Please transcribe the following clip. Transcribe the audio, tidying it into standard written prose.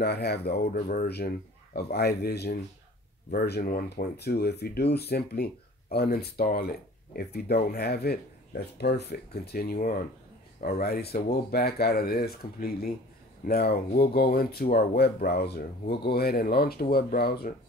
Not have the older version of iVision version 1.2. If you do, simply uninstall it. If you don't have it, that's perfect. Continue on. Alrighty, so we'll back out of this completely. Now we'll go into our web browser. We'll go ahead and launch the web browser.